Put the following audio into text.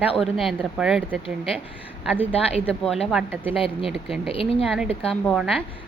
ഒരു നേന്ത്രപ്പഴം എടുത്തിട്ടുണ്ട്. അതിതാ ഇതുപോലെ വട്ടത്തിൽ അരിഞ്ഞെടുക്കുന്നുണ്ട്. ഇനി ഞാൻ എടുക്കാൻ പോണ